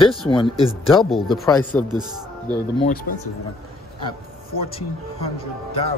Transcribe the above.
This one is double the price of this, the more expensive one, at $1,400.